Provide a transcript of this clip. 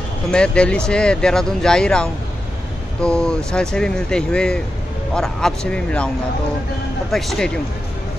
तो मैं दिल्ली से देहरादून जा ही रहा हूँ, तो सर से भी मिलते हुए और आपसे भी मिलाऊंगा। तो तब तक स्टे ट्यून।